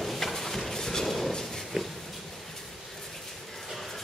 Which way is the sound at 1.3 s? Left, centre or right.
Centre.